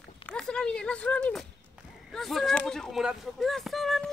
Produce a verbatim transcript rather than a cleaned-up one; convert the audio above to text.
Lasă la mine, lasă la mine. Lasă la mine. Nu, Cu mâna. Lasă la mine.